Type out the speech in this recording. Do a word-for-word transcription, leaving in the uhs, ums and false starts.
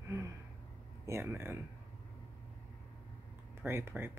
Yeah, man. Pray, pray,